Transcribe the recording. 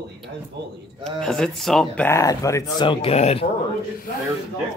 I was bullied. Because it's so bad, but it's so good. There's a